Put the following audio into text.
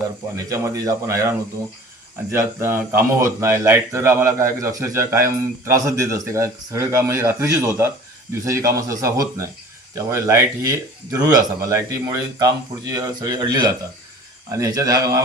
पण ह्याच्यामध्ये जे आपण हैराण होतो आणि ज्यात कामं होत नाही. लाईट तर आम्हाला काय अक्षरशः कायम त्रासच देत असते, काय सगळे कामं ही रात्रीचीच होतात, दिवसाची कामं सहसा होत नाही. त्यामुळे लाईट ही जरुरी असतात. लाईटीमुळे काम पुढची सगळी अडली जातात आणि ह्याच्यात ह्या.